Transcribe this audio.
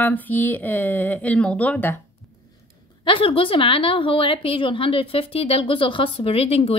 في الموضوع ده. آخر جزء معانا هو page 150، ده الجزء الخاص بال reading.